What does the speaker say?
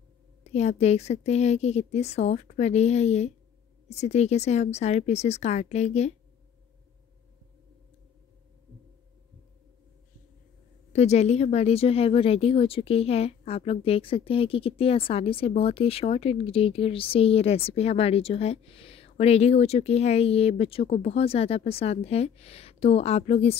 तो ये आप देख सकते हैं कि कितनी सॉफ्ट बनी है ये। इसी तरीके से हम सारे पीसेस काट लेंगे। तो जेली हमारी जो है वो रेडी हो चुकी है। आप लोग देख सकते हैं कि कितनी आसानी से बहुत ही शॉर्ट इंग्रेडिएंट से ये रेसिपी हमारी जो है वो रेडी हो चुकी है। ये बच्चों को बहुत ज़्यादा पसंद है, तो आप लोग इस